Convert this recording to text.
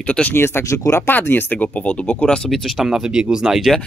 I to też nie jest tak, że kura padnie z tego powodu, bo kura sobie coś tam na wybiegu znajdzie.